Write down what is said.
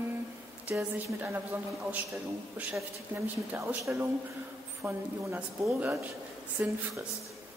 Der sich mit einer besonderen Ausstellung beschäftigt, nämlich mit der Ausstellung von Jonas Burgert, Sinn frisst.